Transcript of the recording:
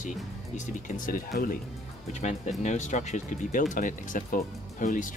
Used to be considered holy, which meant that no structures could be built on it except for holy.